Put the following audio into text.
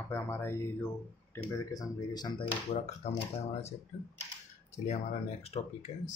पे हमारा ये जो टेम्परेचर के संग वेरिएशन था ये पूरा ख़त्म होता है हमारा चैप्टर। चलिए हमारा नेक्स्ट टॉपिक है।